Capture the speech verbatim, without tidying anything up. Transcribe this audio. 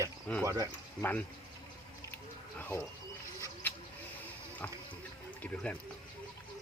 กว่าด้วย มัน โอ้โห เอา กินไปเพื่อน